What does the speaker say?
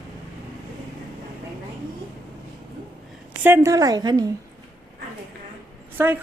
ไปไหม เส้นเท่าไหร่คะนี่ อะไรคะ สร้อย